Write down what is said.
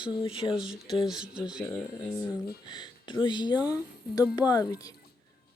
Сейчас друзья добавить.